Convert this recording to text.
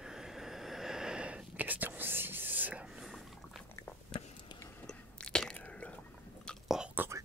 Question 6. Quel Horcrux?